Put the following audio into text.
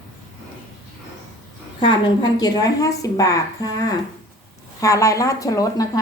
ค่ะ1,750 บาทค่ะ ค่ะลายราชรถนะคะ